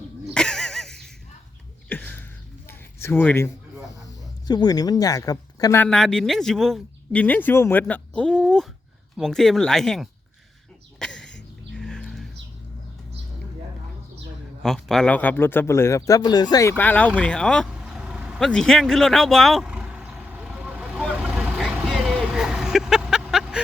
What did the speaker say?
ซุมื้อนี้มันยากครับ ขนาดหน้าดินยังสิบ่หมดเนาะโอ้ หม่องเทมันหลายแฮง เอาปลาเราครับรถซับเปลือครับซับเปลือใส่ปลาเรามื้อนี้เอา มันสิแห้งขึ้นรถเฮาบ่เอา แข็งเกเรอยู่